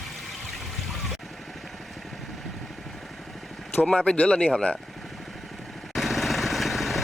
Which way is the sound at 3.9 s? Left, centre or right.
Left.